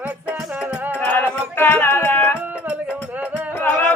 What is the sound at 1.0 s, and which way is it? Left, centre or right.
Music, left.